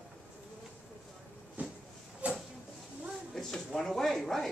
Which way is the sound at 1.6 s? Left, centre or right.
Right.